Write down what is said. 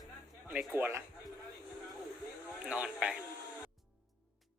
ไม่กลัวละ นอนไป